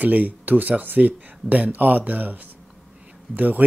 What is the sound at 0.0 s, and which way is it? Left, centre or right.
Speech, right.